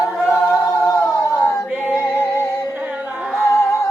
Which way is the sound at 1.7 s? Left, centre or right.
Centre.